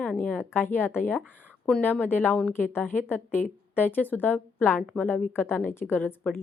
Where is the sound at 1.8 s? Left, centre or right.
Left.